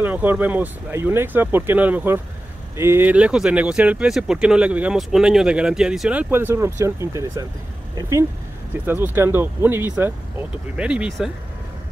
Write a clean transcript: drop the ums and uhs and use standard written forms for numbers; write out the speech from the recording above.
A lo mejor vemos ahí un extra, ¿por qué no a lo mejor, lejos de negociar el precio, por qué no le agregamos un año de garantía adicional? Puede ser una opción interesante. En fin, si estás buscando un Ibiza o tu primer Ibiza,